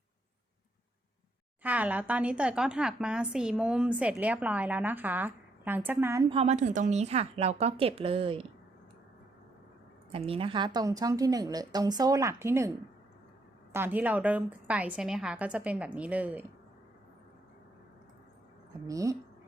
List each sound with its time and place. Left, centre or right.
1.6 s a woman's voice: centre; by 8.4 s right
10.1 s a woman's voice: right
13.7 s a woman's voice: centre
18.9 s a woman's voice: centre